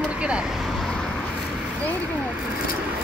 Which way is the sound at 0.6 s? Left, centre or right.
Centre.